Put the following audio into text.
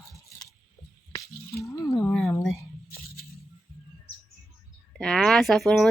งามๆเลย จ้าสาวฝนก็มา